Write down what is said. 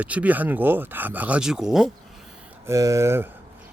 추비한 거 다 막아주고.